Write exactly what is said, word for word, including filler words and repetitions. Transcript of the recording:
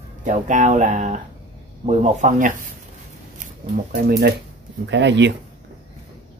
Chậu cao là mười một phân nha. Một cây mini cũng khá là nhiều.